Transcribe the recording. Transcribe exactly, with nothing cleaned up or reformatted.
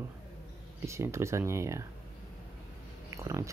Di sini tulisannya ya, kurang.